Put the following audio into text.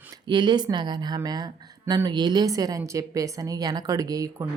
ఎలేసినా కానీ ఆమె నన్ను ఎలేసారని చెప్పేసి అని వెనకడుగు వేయకుండా.